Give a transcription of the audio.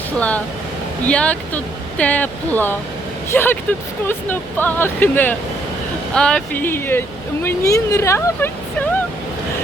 Як тут тепло, як тут вкусно пахне. Офигеть, мені нравится.